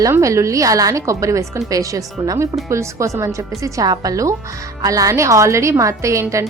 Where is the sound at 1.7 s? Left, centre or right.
Right.